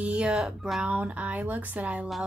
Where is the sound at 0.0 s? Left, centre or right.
Right.